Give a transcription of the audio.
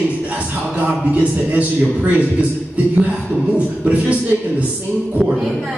That's how God begins to answer your prayers, because you have to move. But if you're staying in the same corner,